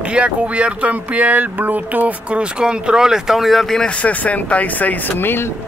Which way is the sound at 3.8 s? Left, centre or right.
Left.